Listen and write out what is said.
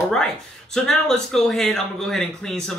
All right, so now let's go ahead. I'm gonna go ahead and clean some